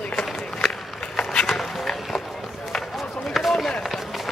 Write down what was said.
Someone get on that.